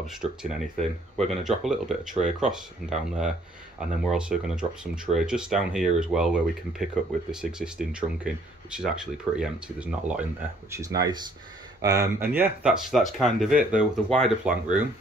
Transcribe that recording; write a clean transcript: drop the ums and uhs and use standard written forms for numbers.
Obstructing anything. We're going to drop a little bit of tray across and down there, and then we're also going to drop some tray just down here as well, where we can pick up with this existing trunking, which is actually pretty empty. There's not a lot in there, which is nice. And yeah, that's kind of it. The wider plant room.